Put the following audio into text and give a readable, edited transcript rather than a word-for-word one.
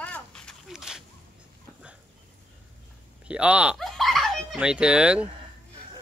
พี่อ้อ ไม่ถึง